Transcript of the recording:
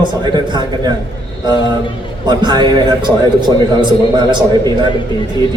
ขอให้เดินทางกันอย่างปลอดภัยนะครับ ขอให้ทุกคนมีความสุขมากๆ และขอให้ปีหน้าเป็นปีที่ดี